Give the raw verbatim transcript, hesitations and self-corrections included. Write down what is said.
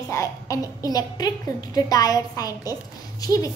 An electric retired scientist, she.